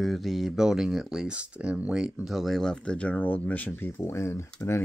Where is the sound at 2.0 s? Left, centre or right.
Centre.